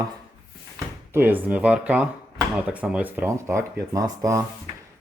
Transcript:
Tu jest zmywarka, no ale tak samo jest front, tak? 15.